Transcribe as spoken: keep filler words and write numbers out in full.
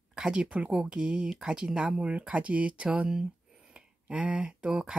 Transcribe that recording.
가지 불고기, 가지 나물, 가지 전, 에, 또